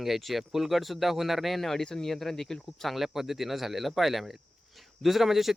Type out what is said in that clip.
घ्यायची आहे. फुलगडसुद्धा होणार नाही आणि अळीचं नियंत्रण देखील खूप चांगल्या पद्धतीनं झालेलं पाहायला मिळेल. दुसरं म्हणजे.